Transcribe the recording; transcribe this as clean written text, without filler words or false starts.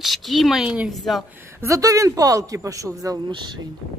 Очки мои не взял. Зато він палки пошел взял в машине.